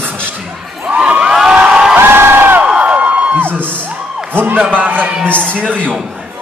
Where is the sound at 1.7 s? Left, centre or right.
Centre.